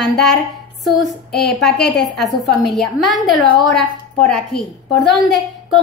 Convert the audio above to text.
Mandar sus paquetes a su familia. Mándelo ahora por aquí. ¿Por dónde? Con